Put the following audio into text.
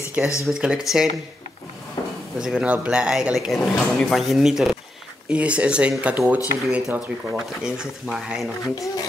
Keer is het goed gelukt zijn. Dus ik ben wel blij eigenlijk en daar gaan we nu van genieten. Hier is zijn cadeautje. Jullie weten natuurlijk wel wat erin zit, maar hij nog niet.